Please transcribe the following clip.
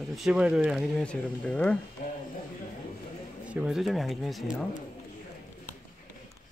좀 지저분해도 양해 좀 해주세요, 여러분들. 지저분해도 좀 양해 좀 해주세요.